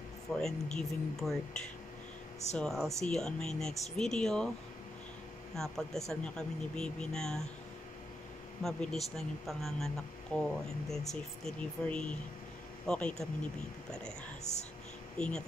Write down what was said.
For and giving birth. So, I'll see you on my next video. Pagdasal nyo kami ni baby na mabilis lang yung panganganak ko and then safe delivery. Okay kami ni baby parehas. Ingat.